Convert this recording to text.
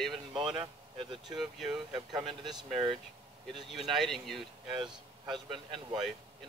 David and Mona, as the two of you have come into this marriage, it is uniting you as husband and wife in